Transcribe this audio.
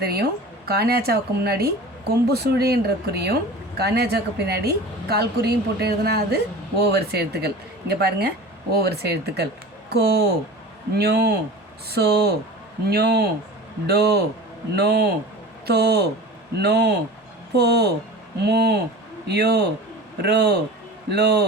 தெரியும், காணியாச்சாவுக்கு முன்னாடி கொம்பு சுழின்ற குறியும் காணியாச்சாவுக்கு பின்னாடி கால் குறியும் போட்டு எழுதுனா அது ஓ வரிசை எழுத்துக்கள். இங்கே பாருங்கள், ஓ வரிசை எழுத்துக்கள். கோ, ஞோ, சோ, ஞோ, டோ, நோ, தோ, நோ, போ, மோ, யோ, ரோ, லோ.